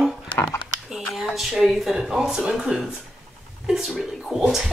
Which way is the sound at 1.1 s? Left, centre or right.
Centre.